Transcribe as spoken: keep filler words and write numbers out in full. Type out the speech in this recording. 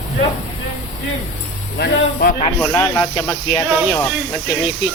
มันพอขันหมดแล้วเราจะมาเกลียร์ตรงนี้ออก มันจะมีที่